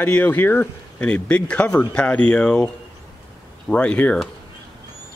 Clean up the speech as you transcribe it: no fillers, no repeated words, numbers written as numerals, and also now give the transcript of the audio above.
Patio here and a big covered patio right here.